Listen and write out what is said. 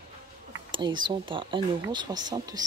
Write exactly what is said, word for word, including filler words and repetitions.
Et ils sont à un euro soixante-six.